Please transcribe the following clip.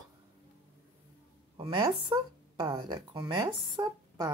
Começa, para, começa, para.